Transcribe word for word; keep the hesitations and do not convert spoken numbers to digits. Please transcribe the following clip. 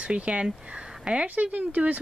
Weekend. I actually didn't do as